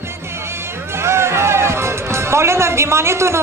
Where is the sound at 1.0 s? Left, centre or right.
Right.